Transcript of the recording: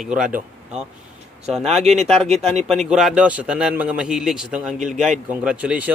Panigurado, no? So naagi ni target ani panigurado sa tanan mga mahilig sa tong Angle Guide. Congratulations.